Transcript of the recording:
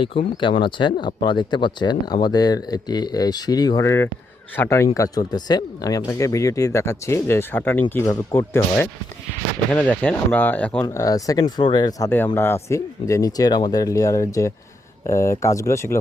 আলাইকুম, কেমন আছেন? আপনারা দেখতে পাচ্ছেন আমাদের একটি সিঁড়ি ঘরের শাটারিং কাজ চলতেছে। আমি আপনাকে ভিডিওটি দেখাচ্ছি যে শাটারিং কিভাবে করতে হয়। এখানে দেখেন আমরা এখন সেকেন্ড ফ্লোরের ছাদে আমরা আছি, যে নিচের আমাদের লেয়ারের যে কাজগুলো সেগুলো।